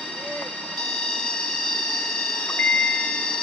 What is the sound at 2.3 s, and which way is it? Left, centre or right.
Wind chime, centre.